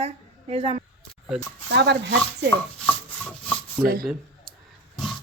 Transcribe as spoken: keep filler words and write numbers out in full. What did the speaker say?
এই যে আবার ভাজছে। লাগবে।